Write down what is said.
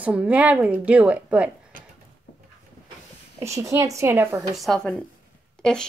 So mad when they do it, but she can't stand up for herself, and if she